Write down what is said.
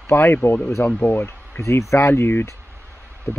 Bible that was on board, because he valued the